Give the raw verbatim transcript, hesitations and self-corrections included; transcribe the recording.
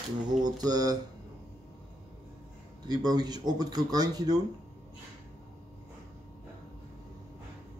Bijvoorbeeld uh, drie boontjes op het krokantje doen.